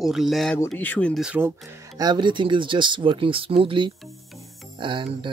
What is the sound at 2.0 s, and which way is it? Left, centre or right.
Speech, centre.